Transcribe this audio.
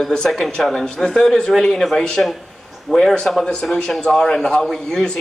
The second challenge. The third is really innovation, where some of the solutions are and how we use